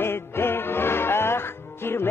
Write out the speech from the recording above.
Αχ, κυρ.